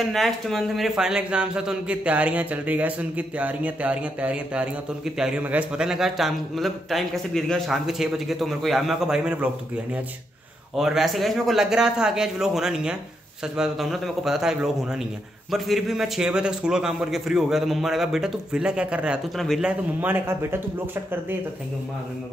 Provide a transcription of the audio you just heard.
Next month मेरे final exams है, तो उनकी तैयारियां चल रही है गाइस, उनकी तैयारियां तैयारियां तैयारियां तैयारियां, तो उनकी तैयारियों में गाइस पता नहीं लगा टाइम, मतलब टाइम कैसे बीत गया, शाम के 6 बज गए। तो मेरे को याद, मैं कहा भाई मैंने ब्लॉग तो किया नहीं आज। और वैसे गाइस मेरे को लग रहा था कि आज व्लॉग होना नहीं है, सच बात बताऊँ ना तो मेरे को पता था आज व्लॉग होना नहीं है, बट फिर भी मैं 6 बजे तक स्कूल का काम करके फ्री हो गया। तो मम्मा ने कहा बेटा तू वेला क्या कर रहा है, तू इतना वेला है। तो मम्मा ने कहा बेटा तू व्लॉग स्टार्ट कर दे। तो thank you मम्मा, आपने मेरे को।